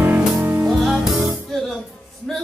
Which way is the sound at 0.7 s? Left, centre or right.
Centre.